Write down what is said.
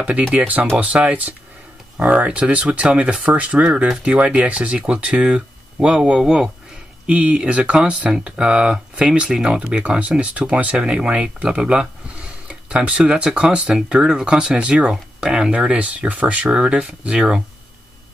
A ddx on both sides. Alright, so this would tell me the first derivative, dy dx, is equal to, whoa, whoa, whoa, e is a constant, famously known to be a constant, it's 2.7818, blah, blah, blah, times 2, that's a constant. Derivative of a constant is 0. Bam, there it is. Your first derivative, 0.